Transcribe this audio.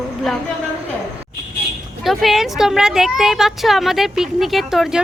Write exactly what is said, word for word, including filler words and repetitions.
Blog. তো friends, তোমরা দেখতেই পাচ্ছ আমাদের পিকনিকের তোড়জোড়।